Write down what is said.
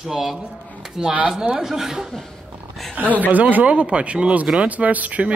Jogo. Com asma, mas jogo. Não, fazer um jogo, pai. Time Los Grandes versus time.